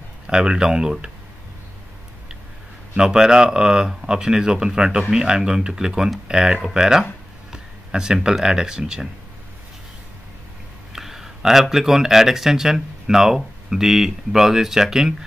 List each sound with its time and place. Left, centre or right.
0.3 s speech: centre
3.0 s speech: centre
10.9 s a sound: centre
11.7 s speech: centre